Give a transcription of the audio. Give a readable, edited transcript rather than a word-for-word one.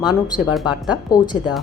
মানব সেবার বার্তা পৌঁছে দেওয়া।